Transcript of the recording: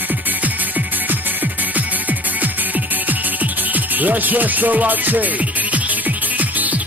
Yes, yes, the 1, 2.